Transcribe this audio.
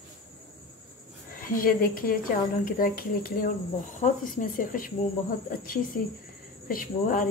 ये देखिए चावलों की तरह खिले खिले और बहुत इसमें से खुशबू, बहुत अच्छी सी खुशबू आ रही।